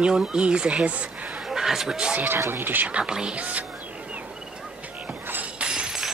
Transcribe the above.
Yon ease o his as would set her ladyship ablaze.